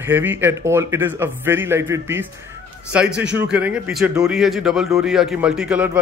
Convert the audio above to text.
Heavy at all, it is a very light weight piece. Side से शुरू करेंगे, पीछे डोरी है जी, डबल डोरी या कि मल्टी कलर।